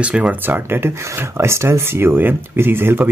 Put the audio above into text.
Explain about chart that acetyl CoA with his help of.